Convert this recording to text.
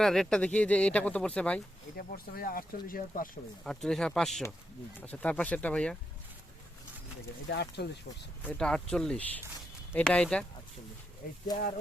রেটটা দেখি যে এটা কত পড়ছে ভাই? এটা পড়ছে ভাইয়া 48,500 ভাইয়া। 48,500। জি। আচ্ছা, তার পাশেরটা ভাইয়া? দেখেন, এটা 48 পড়ছে। এটা 48। এটা এটা 48। এইটা আর।